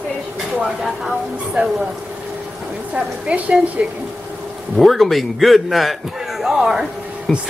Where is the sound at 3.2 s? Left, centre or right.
Right.